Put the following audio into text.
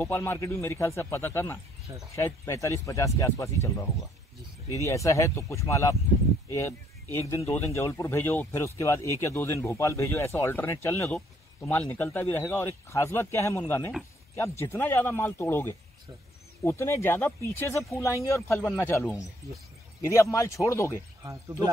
Bhopal market भी मेरे ख्याल से आप पता करना शायद 45-50 के आसपास ही चल रहा होगा। यदि ऐसा है तो कुछ माल आप एक दिन दो दिन जबलपुर भेजो, फिर उसके बाद एक या दो दिन भोपाल भेजो, ऐसा ऑल्टरनेट चलने दो तो माल निकलता भी रहेगा। और एक खास बात क्या है मुनगा में कि आप जितना ज्यादा माल तोड़ोगे उतने ज्यादा पीछे से फूल आएंगे और फल बनना चालू होंगे। यदि आप माल छोड़ दोगे हाँ, तो।